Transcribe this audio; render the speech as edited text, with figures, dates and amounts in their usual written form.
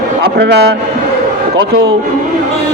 আপনারা গত